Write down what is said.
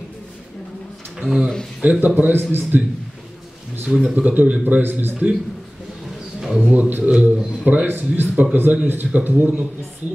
Это прайс-листы. Мы сегодня подготовили прайс-листы. Вот, прайс-лист по оказанию стихотворных услуг.